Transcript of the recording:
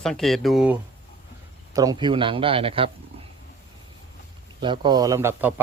สังเกตดู ตรงผิวหนังได้นะครับ แล้วก็ลำดับต่อไป